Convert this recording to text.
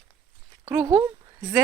Кругом.